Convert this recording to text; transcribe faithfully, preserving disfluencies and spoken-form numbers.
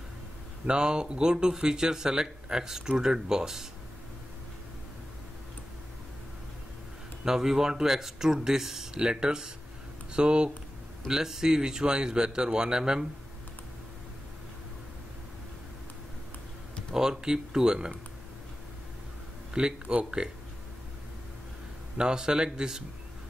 Now go to feature, select extruded boss. Now we want to extrude these letters, so let's see which one is better, one millimeter or keep two millimeters. Click OK. Now select this.